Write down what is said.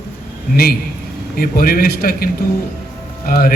নেই। এই পরিবেশটা কিন্তু।